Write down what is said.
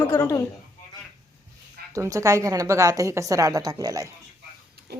करून ठेवलं तुमचं काय करणं. बघा आता हे कसं राडा टाकलेला आहे.